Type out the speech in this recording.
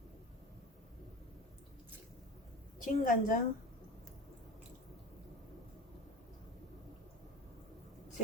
진간장.